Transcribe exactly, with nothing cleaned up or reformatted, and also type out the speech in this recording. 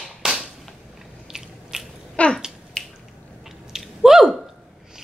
Ah. Woo!